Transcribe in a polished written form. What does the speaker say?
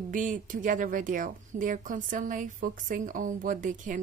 be together with you. They are constantly focusing on what they can